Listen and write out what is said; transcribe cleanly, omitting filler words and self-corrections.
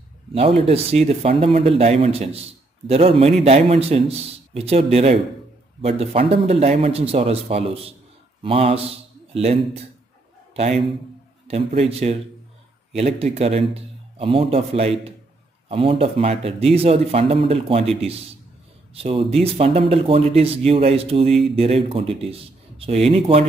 Now let us see the fundamental dimensions. There are many dimensions which are derived, but the fundamental dimensions are as follows: mass, length, time, temperature, electric current, amount of light, amount of matter. These are the fundamental quantities. So these fundamental quantities give rise to the derived quantities. So any quantity